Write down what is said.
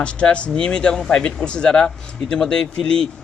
Masters নিয়মিত এবং private কোর্সে যারা ইতিমধ্যে ফিলি।